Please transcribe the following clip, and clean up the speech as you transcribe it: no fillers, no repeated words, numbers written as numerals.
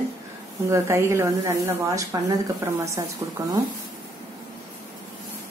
உங்கள் கைகளை வந்து நல்லா வாஷ் பண்ணதுக்கப்புறம் மசாஜ் கொடுக்கணும்.